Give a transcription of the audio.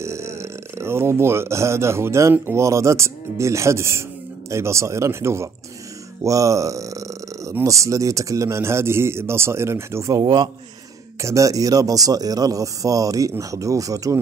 ربع هذا هدى وردت بالحذف، أي بصائر محذوفة. والنص الذي يتكلم عن هذه بصائر المحذوفة هو كبائر بصائر الغفار محذوفة.